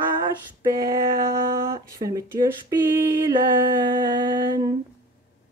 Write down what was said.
Waschbär, ich will mit dir spielen.